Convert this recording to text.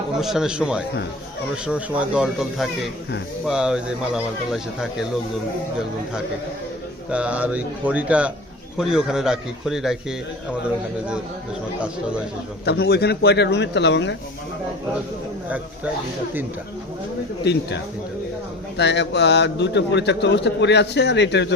অনুষ্ঠানের সময়, অনুষ্ঠানের সময় দল টল থাকে বা ওই যে মালামাল টাল এসে থাকে, লোকজন দু একজন থাকে। তা আর ওই খড়ি ওখানে রাখি, খড়ি রাখি আমাদের ওখানে যে সময় কাজটা হয় সে সময়। তারপর ওইখানে কয়টা রুমের তালা ভাঙা? একটা, দুইটা, তিনটা। তিনটা। তিনটা। তাই দুটো পরিত্যক্ত অবস্থা পড়ে আছে আর এটার।